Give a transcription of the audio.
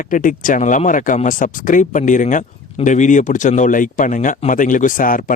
Tractor Tech சேனலை மறக்காமல் subscribe பண்ணிடுங்க. இந்த வீடியோ பிடிச்சிருந்தா லைக் பண்ணுங்கள், மற்றவங்களுக்கு ஷேர் பண்ணுங்கள்.